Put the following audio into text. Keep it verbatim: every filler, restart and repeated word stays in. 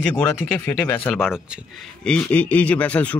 যে গোড়া থেকে ফেটে ব্যাসাল বার হচ্ছে, এই এই এই যে ব্যাসাল।